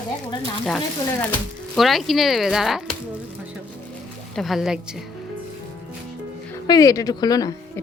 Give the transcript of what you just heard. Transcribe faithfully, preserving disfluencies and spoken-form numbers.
দেখ, ওরা নাম শুনে চলে গেল। ওরাই কিনে দেবে, দাঁড়া। এটা ভালো লাগছে। ওই এটা একটু খোলো না।